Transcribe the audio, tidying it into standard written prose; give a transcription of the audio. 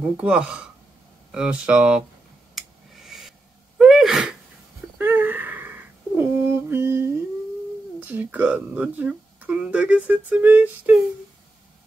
動くわ。よっしゃ。OB、時間の10分だけ説明して。